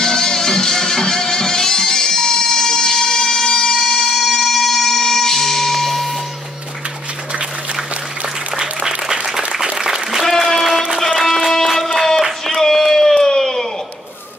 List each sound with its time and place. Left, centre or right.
0.0 s music: left
4.1 s a sound: centre
8.5 s applause: centre
10.2 s applause: centre
11.1 s music: centre
12.7 s a sound: centre